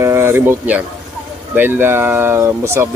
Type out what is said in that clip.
remote niya. Dahil most of